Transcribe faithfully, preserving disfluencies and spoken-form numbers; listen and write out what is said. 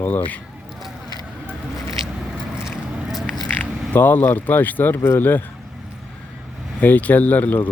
Dağlar, taşlar böyle heykellerle dolu.